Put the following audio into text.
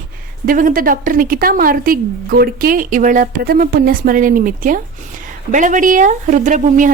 ದಿವಂಗತ ಡಾಕ್ಟರ್ ನಿಖಿತಾ ಮಾರುತಿ ಗೋಡ್ಕೆ ಇವಳ ಪ್ರಥಮ ಪುಣ್ಯಸ್ಮರಣೆ ನಿಮಿತ್ತ ಬೆಳವಡಿಯ ರುದ್ರಭೂಮಿಯ.